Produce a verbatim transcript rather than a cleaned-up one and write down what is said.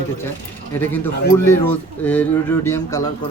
নিতে চায়, এটা কিন্তু ফুললি রোজ রোডিয়াম কালার করা।